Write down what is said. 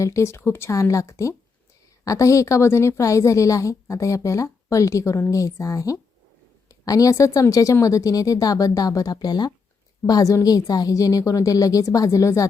Test खूप छान लागते. आता हे एका बाजूने फ्राय झालेलं आहे. आता हे आपल्याला पलटी करून घ्यायचं आहे आणि असं चमच्याच्या मदतीने ते दाबत दाबत आपल्याला भाजून घ्यायचं आहे, जेणेकरून ते लगेच भाजलं जातं.